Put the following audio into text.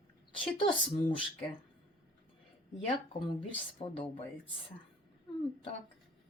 Чи то смужки, як кому більш сподобається. Ну, так.